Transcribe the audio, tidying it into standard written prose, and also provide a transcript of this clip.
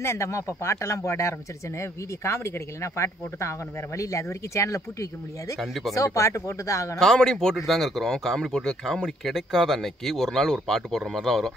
என்ன இந்த அம்மா இப்போ பாட்டெல்லாம் போட ஆரம்பிச்சிருச்சுன்னு வீடியோ காமெடி கிடைக்கலன்னா பாட்டு போட்டு தான் ஆகணும், வேற வழி இல்லை. அது வரைக்கும் சேனலை பூட்டி வைக்க முடியாது. கண்டிப்பா. ஸோ பாட்டு போட்டு தான் ஆகணும். காமெடியும் போட்டுட்டு தாங்க இருக்கிறோம். காமெடி போட்டு காமெடி கிடைக்காத அன்னைக்கு ஒரு நாள் ஒரு பாட்டு போடுற மாதிரி தான் வரும்.